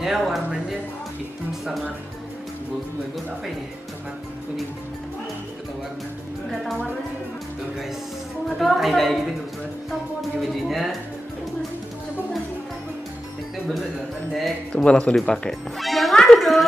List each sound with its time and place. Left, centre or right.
0.0 s a woman's voice: centre
8.5 s a woman's voice: centre
10.5 s a woman's voice: centre
14.7 s speech: centre
15.8 s music: centre